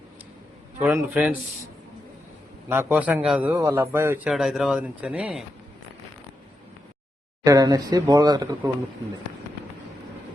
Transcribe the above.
చూడండి ఫ్రెండ్స్, నా కోసం కాదు, వాళ్ళ అబ్బాయి వచ్చాడు హైదరాబాద్ నుంచి అని అనేసి బోడకాకరకాయలు వండుతుంది.